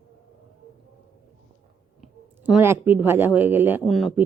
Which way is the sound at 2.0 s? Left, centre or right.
Centre.